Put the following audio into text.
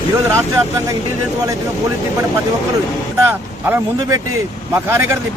ఈరోజు రాష్ట్ర వ్యాప్తంగా ఇంటెలిజెన్స్ వాళ్ళైతే పోలీస్ డిపార్ట్మెంట్ ప్రతి ఒక్కరు అలా ముందు పెట్టి మా కార్యకర్తలు.